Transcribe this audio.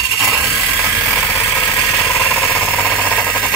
(no speech)